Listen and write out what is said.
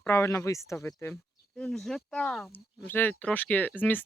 Правильно виставити. Він же там. Вже трошки змістив.